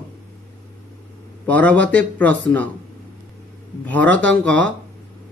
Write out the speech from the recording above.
ପରବର୍ତ୍ତୀ ପ୍ରଶ୍ନ, ଭରତଙ୍କ।